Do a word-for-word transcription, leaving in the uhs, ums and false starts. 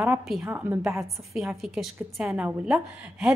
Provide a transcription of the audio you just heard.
رابيها من بعد صفيها في كاش كتانه ولا. هذا.